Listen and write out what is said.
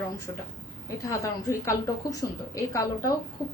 অংশটা, এটা হাতার অংশ। এই কালোটাও খুব সুন্দর, এই কালোটাও খুব।